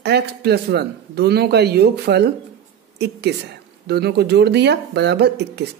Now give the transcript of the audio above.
x plus 1 दोनों का योगफल 21 है, दोनों को जोड़ दिया बराबर 21।